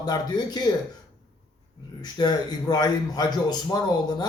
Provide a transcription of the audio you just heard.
Diyor ki işte İbrahim Hacı Osmanoğlu'na.